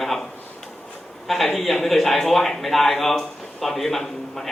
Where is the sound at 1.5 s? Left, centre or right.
Centre.